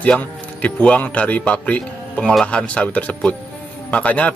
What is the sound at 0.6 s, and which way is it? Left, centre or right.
Speech, left.